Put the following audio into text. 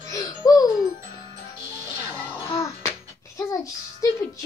Woo! Ah, because of stupid.